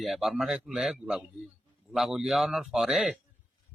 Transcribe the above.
Bormar ekule gulaguli. Gulaguli ónor fore